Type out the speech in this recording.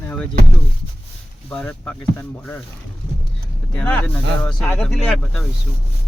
હવે જઈશું ભારત પાકિસ્તાન બોર્ડર, તો ત્યાંનો જે નજારો હશે એ તમને બતાવીશું.